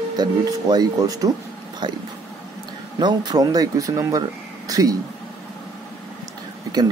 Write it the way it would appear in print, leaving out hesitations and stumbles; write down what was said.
That means y equals to 5. Now from the equation number 3 we can